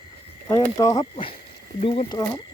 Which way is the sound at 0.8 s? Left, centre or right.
Centre.